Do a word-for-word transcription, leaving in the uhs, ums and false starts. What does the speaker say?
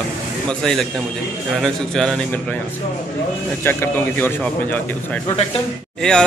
मसला ही लगता है मुझे, जो है ना, इसको नहीं मिल रहा है यहाँ से। मैं चेक करता हूँ किसी और शॉप में जाके उस साइड। प्रोटेक्टर। ये।